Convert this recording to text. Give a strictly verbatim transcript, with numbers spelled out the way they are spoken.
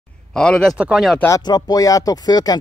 Hallod, ezt a kanyart áttrappoljátok, fölkent.